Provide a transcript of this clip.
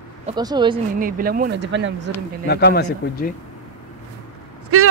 Uko sure huwezi nini bila mu unajifanya mzuri mbele ya Na kama kamera. Sikujui. Siku hizi.